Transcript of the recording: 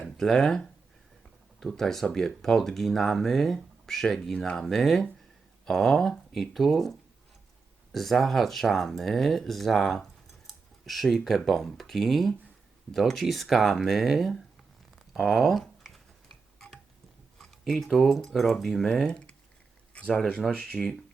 Pętlę. Tutaj sobie podginamy, przeginamy. O, i tu zahaczamy za szyjkę bombki, dociskamy, o, i tu robimy w zależności.